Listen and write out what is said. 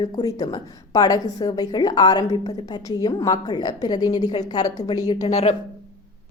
குறித்தும் படகு சேவைகள் ஆரம்பிப்பது பற்றியும் மக்கள் பிரதிநிதிகள் கருத்து வெளியிட்டனர்.